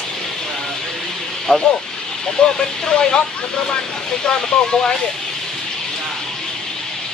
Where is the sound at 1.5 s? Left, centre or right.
Centre.